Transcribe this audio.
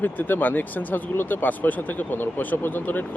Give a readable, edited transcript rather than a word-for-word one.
ভিত্তিতে money exchange হাউসগুলোতে 5 পয়সা থেকে 15 পয়সা পর্যন্ত রেট।